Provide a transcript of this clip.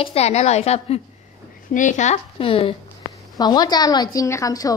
แสนอร่อยครับ นี่ครับ หวังว่าจะอร่อยจริงนะครับชม